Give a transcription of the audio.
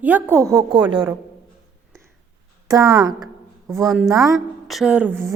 Якого кольору? Так, вона червона.